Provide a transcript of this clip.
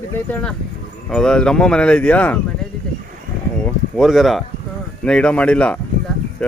ಬಿದ್ದೈತೆ ಅಣ್ಣ. ಹೌದಾ? ನಮ್ಮ ಮನೇಲೇ ಇದೆಯಾ? ಮನೇಲಿದೆ. ಓರ್ಗರ ಇನ್ನೂ ಇಡ ಮಾಡಿಲ್ಲ. ಇಲ್ಲ.